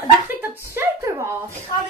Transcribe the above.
Dacht ik dat het suiker was. Ik ga